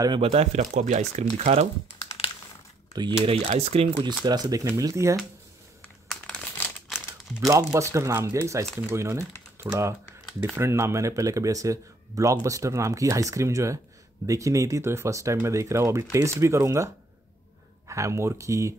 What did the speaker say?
बारे में बताया, फिर आपको अभी आइसक्रीम दिखा रहा हूँ। तो ये रही आइसक्रीम, कुछ इस तरह से देखने मिलती है। ब्लॉकबस्टर नाम दिया इस आइसक्रीम को इन्होंने, थोड़ा डिफरेंट नाम। मैंने पहले कभी ऐसे ब्लॉकबस्टर नाम की आइसक्रीम जो है देखी नहीं थी, तो ये फर्स्ट टाइम मैं देख रहा हूँ। अभी टेस्ट भी करूँगा हैवमोर की।